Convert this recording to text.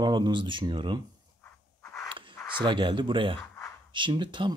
Tamamladığımızı düşünüyorum. Sıra geldi buraya. Şimdi tam